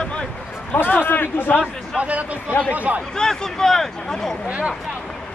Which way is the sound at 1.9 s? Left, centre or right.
Right.